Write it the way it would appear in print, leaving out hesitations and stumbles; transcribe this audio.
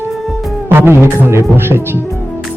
আমি এখানে বসেছি।